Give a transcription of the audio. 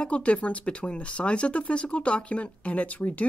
Difference between the size of the physical document and its reduced